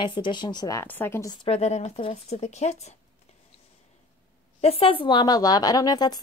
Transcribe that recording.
Nice addition to that. So I can just throw that in with the rest of the kit. This says Llama Love. I don't know if that's